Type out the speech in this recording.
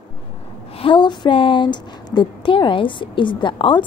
Hello friends, the terrace is the old